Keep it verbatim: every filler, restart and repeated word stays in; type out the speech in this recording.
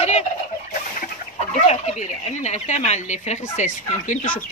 الدفعة الكبيرة أنا نقلتها مع الفراخ الساسي، يمكن انتوا شفتوها.